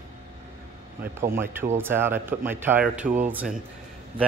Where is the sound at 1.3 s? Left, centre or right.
Centre.